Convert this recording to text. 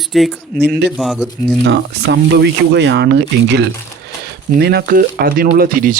Mistake നിന്റെ ഭാഗത്ത് നിന്ന് സംഭവിക്കുകയാണ് എങ്കിൽ നിനക്ക് അതിനുള്ള തിരിച്ചടി.